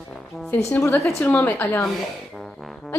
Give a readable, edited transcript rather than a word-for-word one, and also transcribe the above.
Seni şimdi burada kaçırmam Ali Hamdi.